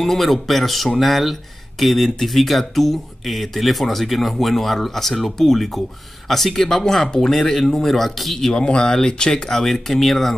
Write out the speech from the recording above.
Un número personal que identifica tu teléfono, así que no es bueno hacerlo público. Así que vamos a poner el número aquí y vamos a darle check a ver qué mierda.